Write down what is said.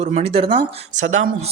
ஒரு மனிதர் தான் சதாம்.